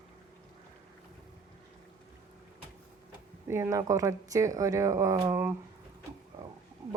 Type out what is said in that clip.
എന്നാൽ കുറച്ച് ഒരു.